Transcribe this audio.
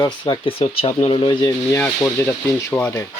রাখতেছি হচ্ছে আপনার হলো ওই যে মিয়াকোর যেটা 300 ওয়াটের।